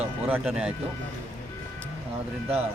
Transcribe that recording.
ಹೋರಾಟನೇ ಆಯಿತು. ಆದ್ದರಿಂದ.